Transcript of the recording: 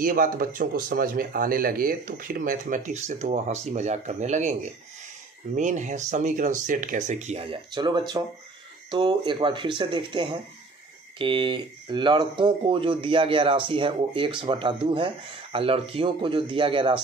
ये बात बच्चों को समझ में आने लगे तो फिर मैथमेटिक्स से तो वह हंसी मजाक करने लगेंगे। मेन है समीकरण सेट कैसे किया जाए। चलो बच्चों, तो एक बार फिर से देखते हैं कि लड़कों को जो दिया गया राशि है वो x/2 है और लड़कियों को जो दिया गया राशि।